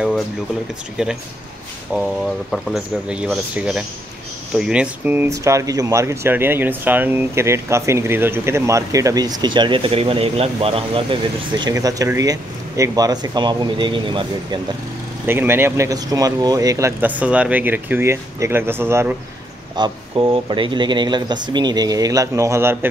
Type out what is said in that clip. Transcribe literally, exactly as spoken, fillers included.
हुआ है, blue colour के स्टिकर है और पर्पल कलर का ये वाला स्टिकर है। तो यूनिस्टार की जो मार्केट चल रही है ना, यूनिस्टार के रेट काफ़ी इंक्रीज़ हो चुके थे। मार्केट अभी इसकी चल रही है तकरीबन एक लाख बारह हज़ार रुपये विद रजिस्ट्रेशन के साथ चल रही है। एक बारह से कम आपको मिलेगी नहीं मार्केट के अंदर। लेकिन मैंने अपने कस्टमर को एक लाख दस हज़ार रुपये की रखी हुई है। एक लाख दस हज़ार आपको पड़ेगी, लेकिन एक लाख दस भी नहीं देंगे, एक लाख नौ हज़ार रुपये।